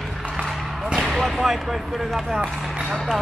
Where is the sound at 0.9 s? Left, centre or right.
Centre.